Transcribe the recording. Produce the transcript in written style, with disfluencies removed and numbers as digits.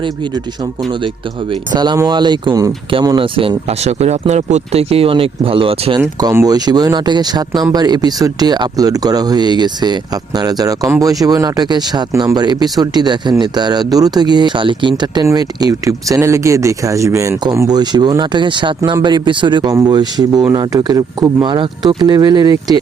এই ভিডিওটি সম্পূর্ণ দেখতে হবে। সালামু আলাইকুম, কেমন আছেন? আশা করি আপনারা প্রত্যেকেই অনেক ভালো আছেন। কম বয়সী বউ নাটকের 7 নাম্বার এপিসোডটি আপলোড করা হয়ে গেছে। আপনারা যারা কম বয়সী বউ নাটকের 7 নাম্বার এপিসোডটি দেখেননি তারা দ্রুত গিয়ে শালিক এন্টারটেনমেন্ট ইউটিউব চ্যানেলে গিয়ে দেখে আসবেন। কম বয়সী বউ নাটকের 7 নাম্বার এপিসোডে কম বয়সী বউ নাটকের খুব মারাত্মক লেভেলের একটি